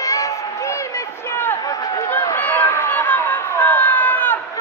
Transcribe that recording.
Qui, messieurs? Vous devrez offrir un renfort.